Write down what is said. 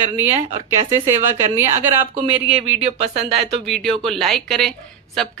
करनी है और कैसे सेवा करनी है। अगर आपको मेरी ये वीडियो पसंद आए तो वीडियो को लाइक करें, सब।